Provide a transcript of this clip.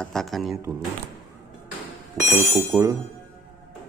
Ratakan ini dulu, pukul-pukul.